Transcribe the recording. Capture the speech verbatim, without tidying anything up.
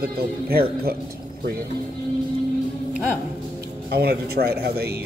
That they'll prepare it cooked for you. Oh. I wanted to try it how they eat.